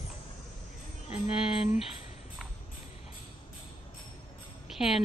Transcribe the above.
And then can